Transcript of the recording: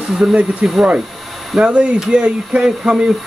This is the negative rake. Now these, yeah, you can come in.